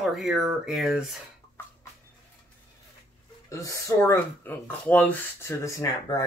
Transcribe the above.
Color here is sort of close to the Snapdragon.